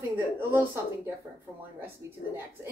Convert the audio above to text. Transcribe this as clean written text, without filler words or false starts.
A little something different from one recipe to the next.